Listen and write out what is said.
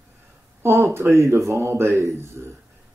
Entrez le vent baise.